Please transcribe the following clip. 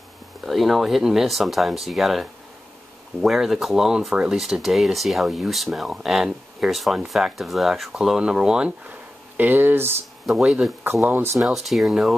You know, hit and miss sometimes. You gotta wear the cologne for at least a day to see how you smell. And here's fun fact of the actual cologne number one is the way the cologne smells to your nose.